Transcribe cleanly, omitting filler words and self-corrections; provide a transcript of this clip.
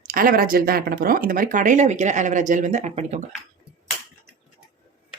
Aloe vera gel தான் add பண்ண போகிறோம். இந்த மாதிரி கடையில் விற்கிற aloe vera gel வந்து ஆட் பண்ணிக்கோங்க.